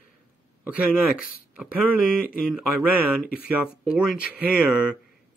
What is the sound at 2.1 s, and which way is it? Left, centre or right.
Speech, centre.